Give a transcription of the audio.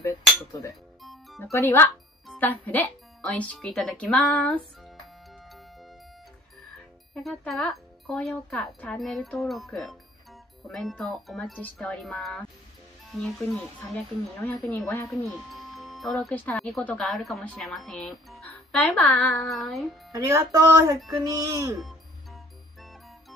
ってことで。残りはスタッフで美味しくいただきます。よかったら高評価、チャンネル登録、コメントお待ちしております。200人、300人、400人、500人登録したらいいことがあるかもしれません。バイバーイ。ありがとう、100人。